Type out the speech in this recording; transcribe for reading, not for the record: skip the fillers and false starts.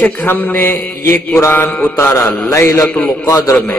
हमने ये कुरान उतारा लैलतुल क़द्र में।